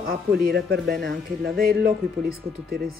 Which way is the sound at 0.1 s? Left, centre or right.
Right.